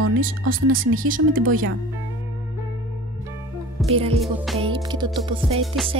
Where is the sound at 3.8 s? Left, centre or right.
Centre.